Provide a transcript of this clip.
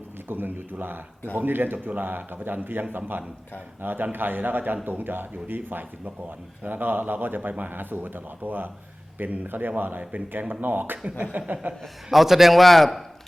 อีกกลุ่มหนึ่งอยู่จุฬาคือผมที่เรียนจบจุฬากับอาจารย์เพียงสัมพันธ์ ครับ อาจารย์ไข่และอาจารย์ตุงจะอยู่ที่ฝ่ายศิลปากรแล้วก็เราก็จะไปมาหาสู่กันตลอดเพราะว่าเป็นเขาเรียกว่าอะไรเป็นแก๊งบ้านนอก เอาแสดงว่า